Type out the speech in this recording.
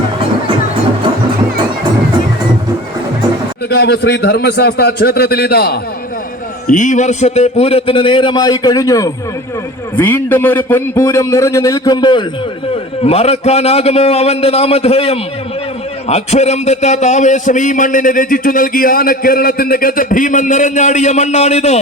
ശ്രീ ധർമ്മശാസ്താ ക്ഷേത്രത്തിൽ ഇതാ ഈ വർഷത്തെ പൂരത്തിന് നേരമായി കഴിഞ്ഞു. വീണ്ടും ഒരു പൊൻപൂരം നിറഞ്ഞു നിൽക്കുമ്പോൾ മറക്കാനാകുമോ അവന്റെ നാമധേയം? അക്ഷരം തെറ്റാത്ത ആവേശം ഈ മണ്ണിനെ രചിച്ചു നൽകിയ ആന കേരളത്തിന്റെ ഗജഭീമൻ നിറഞ്ഞാടിയ മണ്ണാണിത്.